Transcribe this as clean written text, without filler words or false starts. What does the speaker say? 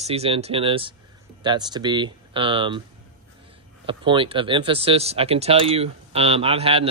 These antennas, that's to be a point of emphasis. I can tell you, I've had in